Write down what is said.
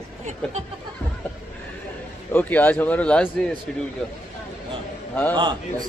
Okay, आज हमारा last day है शेड्यूल का। हाँ।